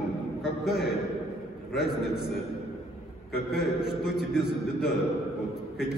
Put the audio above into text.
Какая разница, что тебе за беда, вот.